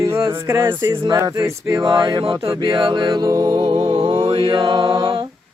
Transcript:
Воскрес із мертвих, співаємо Тобі, алілуя.